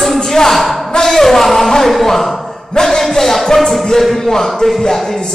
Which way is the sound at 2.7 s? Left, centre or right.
Left.